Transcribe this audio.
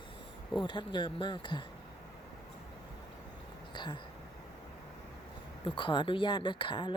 โอ้ท่านงามมากค่ะ ค่ะ หนูขออนุญาตนะคะ